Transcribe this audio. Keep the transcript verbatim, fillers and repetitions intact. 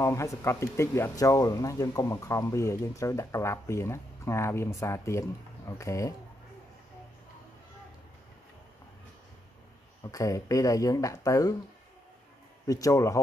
មឲ្យសកត់តិចតិចវាអត់ចូលណាយើងកុំបង្ខំវាយើងត្រូវដាក់ក្លាប់វាណាផ្ងាវាមួយសាទៀត។ OK OK ពេលដែលយើងដាក់ទៅវាចូលរហូត។